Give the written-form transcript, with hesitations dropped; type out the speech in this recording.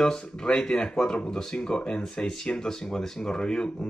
Rating es 4.5 en 655 reviews, un